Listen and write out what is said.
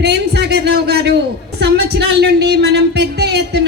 ప్రేమ్ సాగర్ రావు గారు సంవత్సరాల నుండి మనం పెద్ద ఎత్తున.